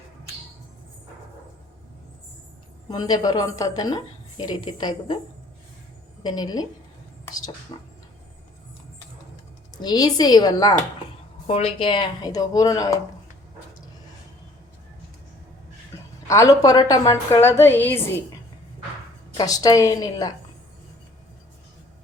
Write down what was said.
ಮುಂದೆ ಬರುವಂಥದ್ದನ್ನು ಈ ರೀತಿ ತೆಗೆದು ಇದನ್ನಿಲ್ಲಿ ಸ್ಟಕ್ ಮಾಡಿ. ಈಸಿ ಇವೆಲ್ಲ. ಹೋಳಿಗೆ ಇದು ಹೂರಣ, ಆಲೂ ಪರೋಟ ಮಾಡ್ಕೊಳ್ಳೋದು ಈಸಿ, ಕಷ್ಟ ಏನಿಲ್ಲ.